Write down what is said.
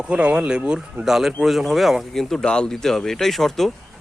যখন আমার লেবুর ডালের প্রয়োজন হবে আমাকে কিন্তু ডাল দিতে হবে, এটাই শর্ত।